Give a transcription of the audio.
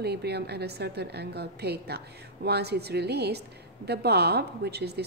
Equilibrium at a certain angle theta. Once it's released, the bob, which is this